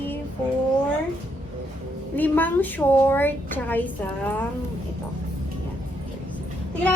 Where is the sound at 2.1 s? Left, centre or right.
Centre.